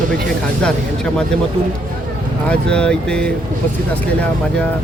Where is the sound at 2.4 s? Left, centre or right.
Centre.